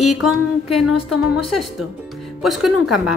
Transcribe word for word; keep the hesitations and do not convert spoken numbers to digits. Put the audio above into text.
¿Y con qué nos tomamos esto? Pues con un.